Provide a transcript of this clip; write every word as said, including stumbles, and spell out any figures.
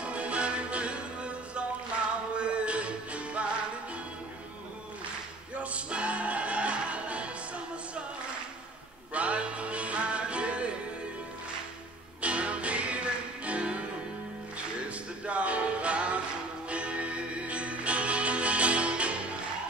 Many rivers on my way to finding you. Your smile like a summer sun, brighten my day. When I'm feeling down, chase the dark clouds away.